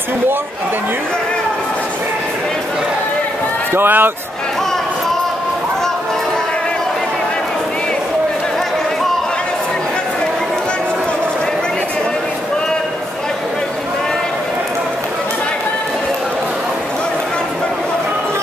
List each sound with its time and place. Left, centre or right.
3.7 s a man's voice: right